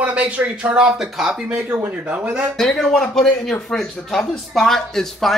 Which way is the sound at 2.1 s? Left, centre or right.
Centre.